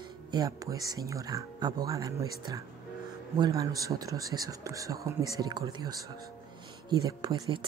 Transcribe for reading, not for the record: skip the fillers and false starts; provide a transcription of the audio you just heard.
Ea pues, Señora, abogada nuestra, vuelva a nosotros esos tus ojos misericordiosos, y después de este